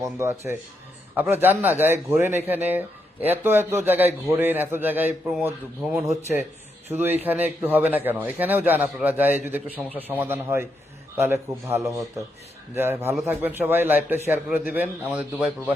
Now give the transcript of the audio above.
বন্ধ আছে। আপনারা যান না, যাই ঘোরেন এখানে, এত এত জায়গায় ঘোরেন, এত জায়গায় ভ্রমণ হচ্ছে, শুধু এইখানে একটু হবে না কেন? এখানেও যান আপনারা, যাই যদি একটু সমস্যার সমাধান হয় তাহলে খুব ভালো হতো। যাই ভালো থাকবেন সবাই, লাইভটা শেয়ার করে দিবেন আমাদের দুবাই প্রবাসী।